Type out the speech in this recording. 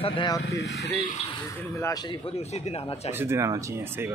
है और तीसरे जिस दिन मिलाद शरीफ होती उसी दिन आना चाहिए। उसी दिन आना चाहिए, सही बात।